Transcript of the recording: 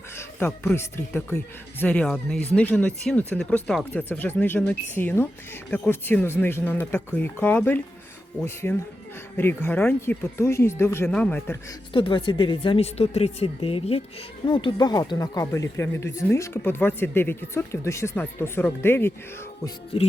Так, пристрій такий зарядний. Знижено ціну, це не просто акція, це вже знижено ціну. Також ціну знижено на такий кабель. Ось він. Рік гарантії, потужність, довжина метр. 129 замість 139. Ну, тут багато на кабелі прям ідуть знижки по 29% до 16-49. Ось.